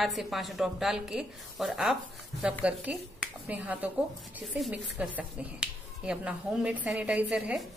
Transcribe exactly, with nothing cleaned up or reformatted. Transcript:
चार से पांच ड्रॉप डाल के और आप रब करके अपने हाथों को अच्छे से मिक्स कर सकते हैं। ये अपना होममेड सैनिटाइजर है।